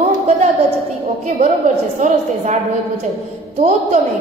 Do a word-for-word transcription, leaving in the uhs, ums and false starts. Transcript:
કદા ગચ્છતિ. Okay, બરોબર છે, સરસ, તે ઝાડ રોપ્યું છે. તો તમે.